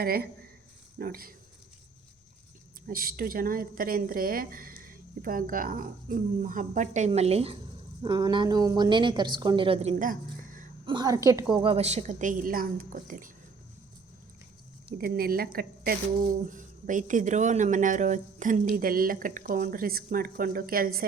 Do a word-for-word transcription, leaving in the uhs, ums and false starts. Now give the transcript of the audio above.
ನೋಡಿ, ಅಷ್ಟು ಜನ ಇರ್ತಾರೆ ಅಂದರೆ ಇವಾಗ ಹಬ್ಬದ ಟೈಮಲ್ಲಿ ನಾನು ಮೊನ್ನೆನೇ ತರಿಸ್ಕೊಂಡಿರೋದ್ರಿಂದ ಮಾರ್ಕೆಟ್ಗೆ ಹೋಗೋ ಅವಶ್ಯಕತೆ ಇಲ್ಲ ಅಂದ್ಕೋತೀನಿ. ಇದನ್ನೆಲ್ಲ ಕಟ್ಟೋದು ಬೈತಿದ್ರು ನಮ್ಮನೆಯವರು, ತಂದಿದೆಲ್ಲ ಕಟ್ಕೊಂಡು ರಿಸ್ಕ್ ಮಾಡಿಕೊಂಡು ಕೆಲಸ.